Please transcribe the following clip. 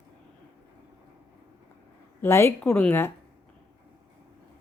Like கொடுங்க.